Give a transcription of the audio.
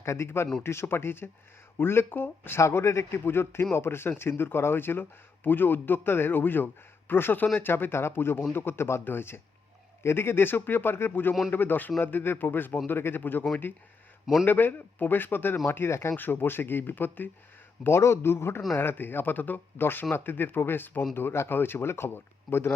একাধিকবার নোটিশও পাঠিয়েছে। উল্লেখ্য, সাগরের একটি পুজোর থিম অপারেশন সিন্দুর করা হয়েছিল। পুজো উদ্যোক্তাদের অভিযোগ, প্রশাসনের চাপে তারা পুজো বন্ধ করতে বাধ্য হয়েছে। এদিকে দেশপ্রিয় পার্কের পুজো মণ্ডপে দর্শনার্থীদের প্রবেশ বন্ধ রেখেছে পুজো কমিটি। মণ্ডপের প্রবেশপথের মাটির একাংশ বসে গিয়ে বিপত্তি। বড় দুর্ঘটনা এড়াতে আপাতত দর্শনার্থীদের প্রবেশ বন্ধ রাখা হয়েছে বলে খবর। বৈদ্যনাথ।